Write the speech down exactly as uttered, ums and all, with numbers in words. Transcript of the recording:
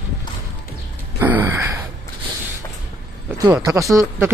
今日は高須だけ。